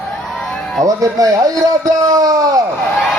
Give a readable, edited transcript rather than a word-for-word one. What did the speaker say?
आवाज येत नाही. आई राजा.